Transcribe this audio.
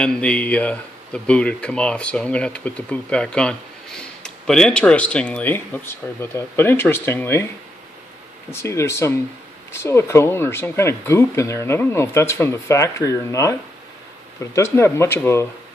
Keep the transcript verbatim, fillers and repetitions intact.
And the, uh, the boot had come off, so I'm gonna have to put the boot back on. But interestingly, oops, sorry about that. But interestingly, you can see there's some silicone or some kind of goop in there, and I don't know if that's from the factory or not, but it doesn't have much of a